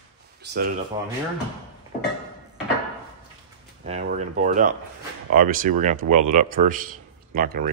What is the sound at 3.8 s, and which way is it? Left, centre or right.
Speech, right.